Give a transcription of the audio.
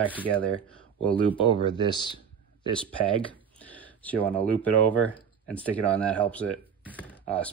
Back together, we'll loop over this peg. So you want to loop it over and stick it on. That helps it.